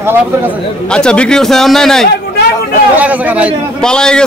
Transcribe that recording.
আচ্ছা, বিক্রি করছেন, অন্যায় নাই, পালাই গেছে।